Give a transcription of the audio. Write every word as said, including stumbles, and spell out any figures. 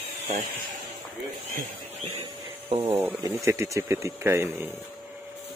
Oh, ini jadi J B tiga ini.